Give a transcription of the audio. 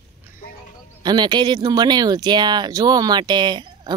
અમે કઈ રીતનું બનાવ્યું ત્યાં જોવા માટે.